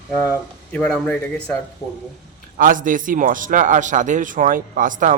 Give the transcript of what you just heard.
এবার আমরা এটাকে সার্ভ করব। আজ দেশি মশলা আর স্বাদের ছোঁয়ায় পাস্তা।